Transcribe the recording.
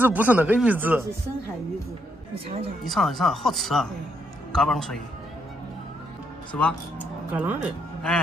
这不是那个鱼子，是深海鱼子，你尝一尝。你尝一尝，好吃啊！嘎嘣脆，是吧？嘎冷的。哎。